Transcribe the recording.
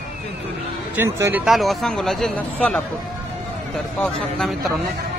चिंचोली, तालुका सांगोला, जिल्हा सोलापूर. तर पाहू शकता मित्रांनो.